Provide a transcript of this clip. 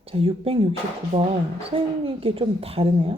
자, 669번 선생님께 좀 다르네요.